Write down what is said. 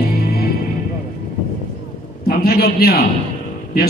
Tamtego dnia.